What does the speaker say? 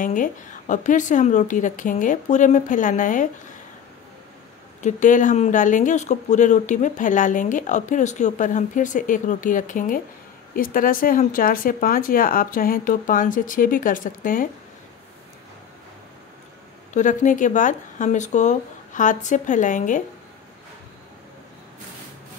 और फिर से हम रोटी रखेंगे। पूरे में फैलाना है, जो तेल हम डालेंगे उसको पूरे रोटी में फैला लेंगे और फिर उसके ऊपर हम फिर से एक रोटी रखेंगे। इस तरह से हम 4 से 5 या आप चाहें तो 5 से 6 भी कर सकते हैं। तो रखने के बाद हम इसको हाथ से फैलाएंगे।